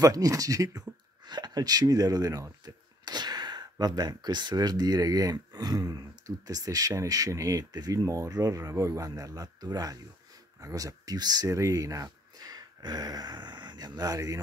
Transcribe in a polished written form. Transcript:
Vanno in giro al cimitero di notte. Vabbè, questo per dire che tutte queste scene, scenette, film horror, poi quando è all'atto pratico, una cosa più serena, di andare di